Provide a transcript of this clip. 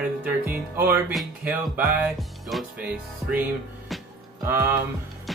The 13th or be killed by Ghostface Scream.